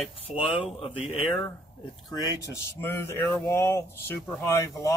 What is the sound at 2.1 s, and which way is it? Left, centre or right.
Speech, centre.